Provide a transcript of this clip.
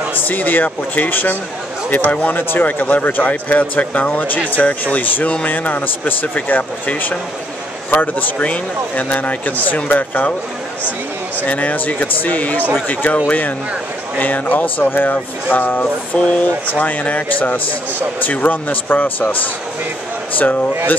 See the application. If I wanted to, I could leverage iPad technology to actually zoom in on a specific application, part of the screen, and then I can zoom back out. And as you can see, we could go in and also have full client access to run this process. So this